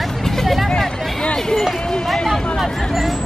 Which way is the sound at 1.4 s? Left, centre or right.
Centre.